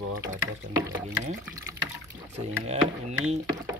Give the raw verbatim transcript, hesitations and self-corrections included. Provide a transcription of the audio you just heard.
Bawah ke atas dan sebagainya, sehingga ini.